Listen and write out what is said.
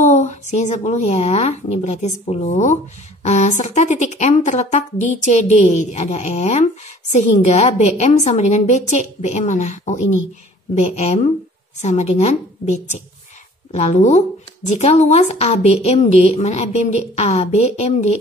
Sini 10 ya. Ini berarti 10. Serta titik M terletak di CD. Ada M, sehingga BM sama dengan BC. BM mana? Oh ini. BM sama dengan BC. Lalu, jika luas ABMD, mana ABMD? ABMD.